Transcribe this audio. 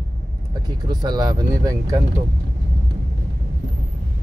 Aquí cruza la avenida Encanto.